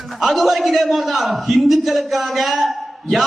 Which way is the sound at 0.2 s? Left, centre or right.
Centre.